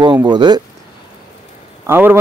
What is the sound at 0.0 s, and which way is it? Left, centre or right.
Speech, centre.